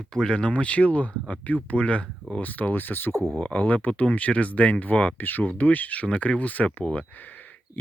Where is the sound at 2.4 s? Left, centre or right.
Left.